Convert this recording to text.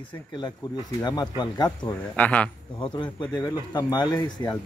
Dicen que la curiosidad mató al gato, ¿verdad? Ajá. Nosotros después de ver los tamales y si al